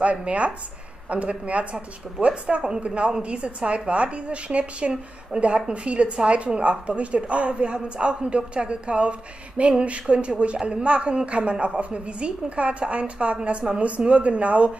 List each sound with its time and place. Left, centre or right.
0.0 s a woman's voice: right